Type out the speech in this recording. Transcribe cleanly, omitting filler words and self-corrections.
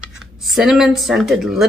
Cinnamon scented lip.